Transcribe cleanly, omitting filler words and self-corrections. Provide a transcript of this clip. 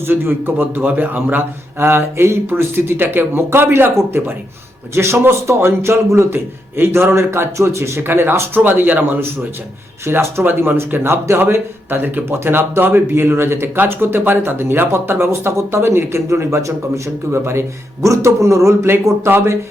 যদি ঐক্যবদ্ধভাবে আমরা এই পরিস্থিতিটাকে মোকাবিলা করতে পারি, যে সমস্ত অঞ্চলগুলোতে এই ধরনের কাজ চলছে সেখানে রাষ্ট্রবাদী যারা মানুষ রয়েছেন সেই রাষ্ট্রবাদী মানুষকে নামতে হবে, তাদেরকে পথে নামতে হবে, বিএলওরা যাতে কাজ করতে পারে তাদের নিরাপত্তার ব্যবস্থা করতে হবে, কেন্দ্রীয় নির্বাচন কমিশনকে ব্যাপারে গুরুত্বপূর্ণ রোল প্লে করতে হবে।